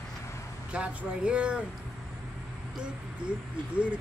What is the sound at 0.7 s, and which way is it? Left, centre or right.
Speech, centre.